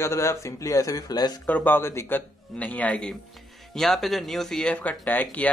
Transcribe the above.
तो आप सिंपली ऐसे भी फ्लैश कर पाओगे, दिक्कत नहीं आएगी। यहाँ पे जो न्यू CF का टैग किया।